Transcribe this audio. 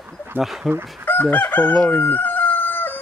Now they're following me.